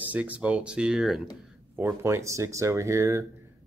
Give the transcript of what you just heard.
6 volts here and 4.6 over here.